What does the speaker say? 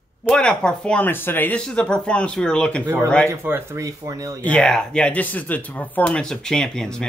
What a performance today. This is the performance we were looking for, right? We were looking for a 3-4 nil. Yeah. Yeah, this is the performance of champions, man.